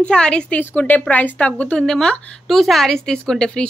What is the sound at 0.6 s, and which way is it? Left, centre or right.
A woman's voice, left.